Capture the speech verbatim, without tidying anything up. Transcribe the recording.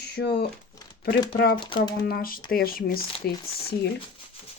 Що приправка, вона ж теж містить сіль.